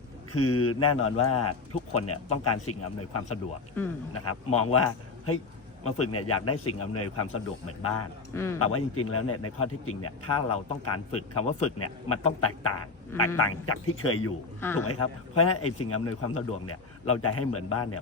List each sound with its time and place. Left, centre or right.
0.3 s a man's voice: left
8.3 s a man's voice: centre
8.5 s a man's voice: left
14.6 s a man's voice: centre
15.4 s a man's voice: left